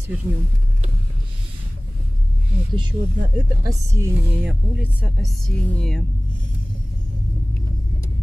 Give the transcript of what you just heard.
Свернем. Вот еще одна. Это Осенняя, улица Осенняя.